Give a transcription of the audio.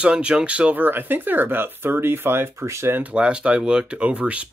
On junk silver, I think they're about 35% last I looked, overspent.